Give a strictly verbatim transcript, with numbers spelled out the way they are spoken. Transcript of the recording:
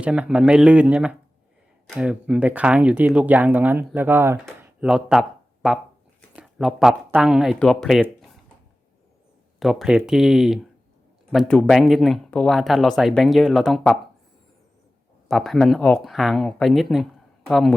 ใช่ไหมมันไม่ลื่นใช่ไหม เออมันไปค้างอยู่ที่ลูกยางตรงนั้น แล้วก็เราตับปรับ เราปรับตั้งไอตัว plate ตัว plate ที่ บรรจุแบงค์นิดนึง เพราะว่าถ้าเราใส่แบงค์เยอะเราต้องปรับ ปรับให้มันออกห่างออกไปนิดนึง ก็หมุน